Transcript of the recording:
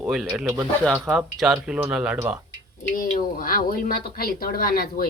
Oil એટલે બનશે આખા 4 કિલોના લાડવા. એ આ ઓઇલમાં તો ખાલી તળવાના જ હોય.